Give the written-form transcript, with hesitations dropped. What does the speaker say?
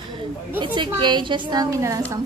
It's okay. Just tell me na lang.